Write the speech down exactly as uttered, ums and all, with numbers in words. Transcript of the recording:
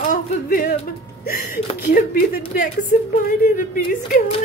Off of them. Give me the necks of mine enemies, God.